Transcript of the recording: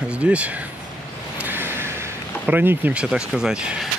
Здесь проникнемся, так сказать.